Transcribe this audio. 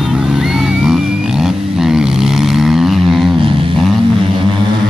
(no speech)